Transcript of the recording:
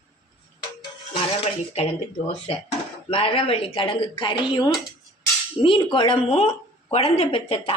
மரவள்ளி கிழங்கு தோசை, மரவள்ளி கிழங்கு கறியும் மீன் குழம்பும் குழந்தை பெற்ற.